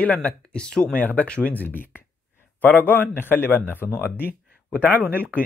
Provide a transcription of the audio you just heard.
انك السوق ما ياخدكش وينزل بيك. فرجاء نخلي بالنا في النقط دي، وتعالوا نلقي.